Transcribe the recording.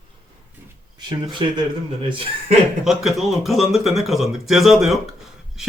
Şimdi bir şey derdim de neyse. Hakikaten oğlum, kazandık da ne kazandık? Ceza da yok.